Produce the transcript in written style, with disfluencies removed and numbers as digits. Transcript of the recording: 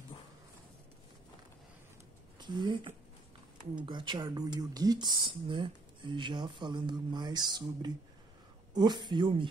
Aqui o Gachardo e o Geats, né? E já falando mais sobre o filme.